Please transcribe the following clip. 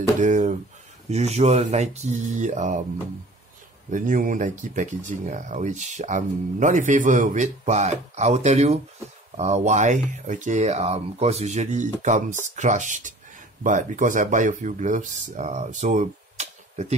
The usual Nike, the new Nike packaging, which I'm not in favor of it, but I will tell you why. Okay, because usually it comes crushed, but because I buy a few gloves, so the thing.